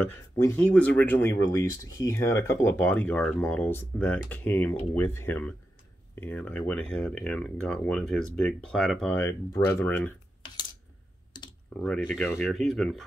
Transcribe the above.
When he was originally released, he had a couple of bodyguard models that came with him. And I went ahead and got one of his big Platypi brethren ready to go here. He's been